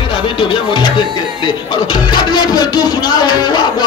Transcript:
Bintu byemutategedde. Kati entuufu naawe wagwa.